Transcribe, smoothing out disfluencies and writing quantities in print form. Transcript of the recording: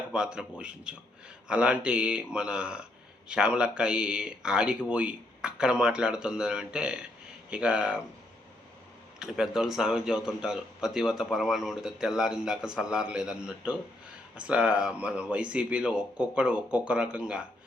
పాత్ర పోషించాం. అలాంటి మన శ్యామలక్కాయి ఆడికి పోయి అక్కడ మాట్లాడుతుందని అంటే ఇక పెద్దోళ్ళు సామెత చెబుతుంటారు, పతివ్రత పరమాణు వండితే తెల్లారిందాక చల్లారలేదన్నట్టు. అసలు మన వైసీపీలో ఒక్కొక్కడు ఒక్కొక్క రకంగా.